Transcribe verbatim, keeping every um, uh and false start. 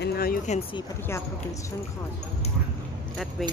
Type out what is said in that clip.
And now you can see Pattaya Provincial Court that way.